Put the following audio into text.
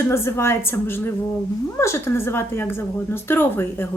Називається, можливо, можете називати як завгодно, здоровий егоїзм.